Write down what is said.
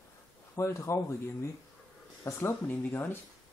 Voll traurig irgendwie. Das glaubt man irgendwie gar nicht.